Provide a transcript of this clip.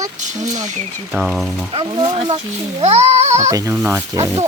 Tau ob peb hnub no ces